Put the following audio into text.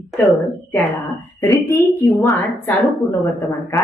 तर त्याला रीती किंवा चालू पूर्ण वर्तमान काळ.